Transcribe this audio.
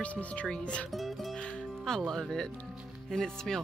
Christmas trees. I love it. And it smells.